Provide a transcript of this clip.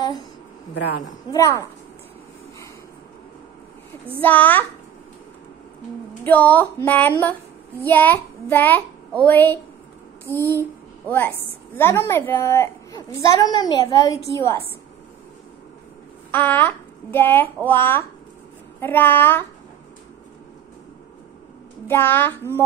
Vrána. Vrána. Za domem je veliký les. Za domem je veliký les. A, D, L, R, D, M.